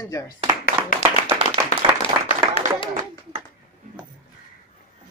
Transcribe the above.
Rangers.